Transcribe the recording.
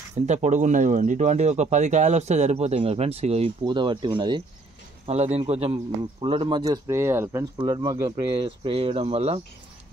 ఎంత పొడుగున్నది చూడండి. ఇటువంటి ఒక 10 కాయలు వస్తే సరిపోతాయి మరి ఫ్రెండ్స్. ఇగో ఈ పూత బట్టి ఉన్నది. మళ్ళీ దీన్ని కొంచెం పుల్లటి మధ్య స్ప్రే చేయాలి ఫ్రెండ్స్. పుల్లటి మధ్య స్ప్రే చేయడం వల్ల.